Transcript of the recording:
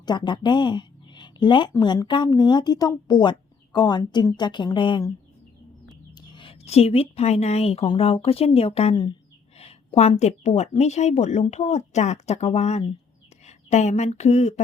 จากดักแด้ และเหมือนกล้ามเนื้อที่ต้องปวดก่อนจึงจะแข็งแรง ชีวิตภายในของเราก็เช่นเดียวกัน ความเจ็บปวดไม่ใช่บทลงโทษจากจักรวาล แต่มันคือ